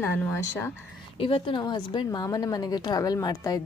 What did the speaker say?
ನಾನು ಆಶಾ. ಇವತ್ತು ನಾವು ಹಸ್ಬೆಂಡ್ ಮಾಮನ ಮನೆಗೆ ಟ್ರಾವೆಲ್ ಮಾಡ್ತಾ ಇದ್ದೀವಿ.